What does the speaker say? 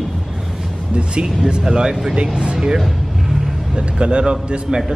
You see this alloy fittings here, the color of this metal.